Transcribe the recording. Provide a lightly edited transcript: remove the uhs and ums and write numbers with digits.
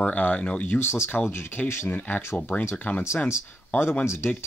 useless college education than actual brains or common sense are the ones dictating.